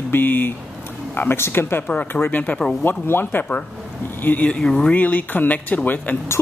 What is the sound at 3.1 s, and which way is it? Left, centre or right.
Speech, left.